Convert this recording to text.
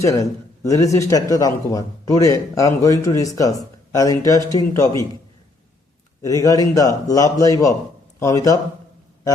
Channel Lyricist Actor Ramkumar. Today I am going to discuss an interesting topic regarding the love life of Amitabh.